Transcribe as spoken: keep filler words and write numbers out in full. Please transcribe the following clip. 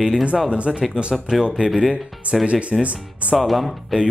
Elinize aldığınızda Teknosa Preo P biri seveceksiniz. Sağlam, e,